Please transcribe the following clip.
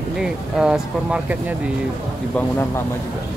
Ini supermarketnya di bangunan lama juga.